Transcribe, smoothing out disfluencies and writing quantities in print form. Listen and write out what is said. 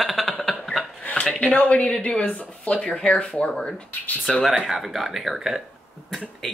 You know what we need to do is flip your hair forward. I'm so glad I haven't gotten a haircut.